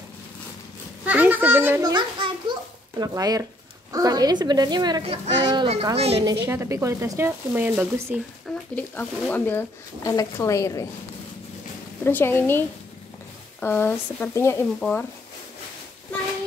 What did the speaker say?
Ini sebenarnya anak lahir. Bukan, ini sebenarnya merek lokal Indonesia, tapi kualitasnya lumayan bagus sih. Jadi aku ambil anak lahir. Terus yang ini sepertinya impor.